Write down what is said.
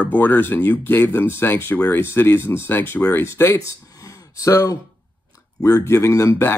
Borders, and you gave them sanctuary cities and sanctuary states. So we're giving them back.